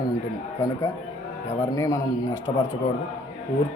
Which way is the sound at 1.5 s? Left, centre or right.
Centre.